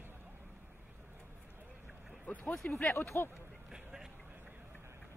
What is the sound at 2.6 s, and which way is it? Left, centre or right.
Speech, left.